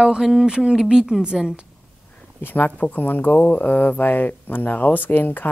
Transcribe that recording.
Auch in bestimmten Gebieten sind. Ich mag Pokémon Go, weil man da rausgehen kann.